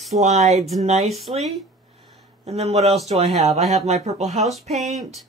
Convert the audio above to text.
Slides nicely. And then what else do I have? I have my purple house paint.